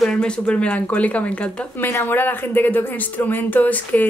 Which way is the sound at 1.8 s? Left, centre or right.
Left.